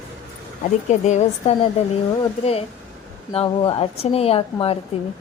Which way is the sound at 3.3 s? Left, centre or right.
Centre.